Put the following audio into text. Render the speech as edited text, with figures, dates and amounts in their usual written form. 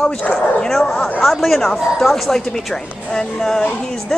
Always good, you know. Oddly enough, dogs like to be trained, and he's this.